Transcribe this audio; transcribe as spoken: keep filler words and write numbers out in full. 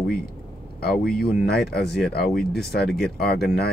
We are we unite as yet? Are we decide to get organized?